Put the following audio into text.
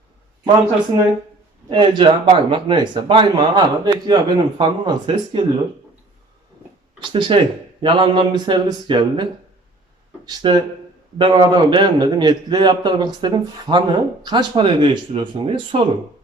Markası ne? ECA, Baymak neyse. Baymak'ı ara. De ki ya benim fanımdan ses geliyor. İşte şey, yalandan bir servis geldi. İşte ben o adamı beğenmedim. Yetkiliye yaptırmak istedim. Fanı kaç paraya değiştiriyorsun diye sorun.